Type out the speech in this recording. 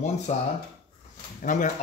One side, and I'm going to